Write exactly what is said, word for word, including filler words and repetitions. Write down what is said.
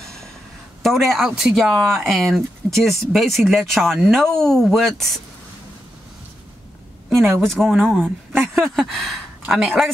Throw that out to y'all and just basically let y'all know what's, you know, what's going on. I mean, like I